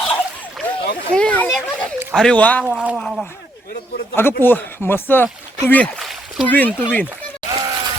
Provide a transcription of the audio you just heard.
अरे वा वा वा वा. अगं मस्त. तू विन, तू विन, तू विन.